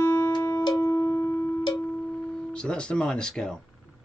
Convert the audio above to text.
So that's the minor scale.